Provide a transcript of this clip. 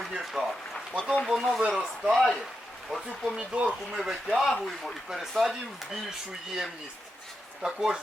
Огірка. Потім воно виростає. Оцю помідорку ми витягуємо і пересаджуємо в більшу ємність. Також.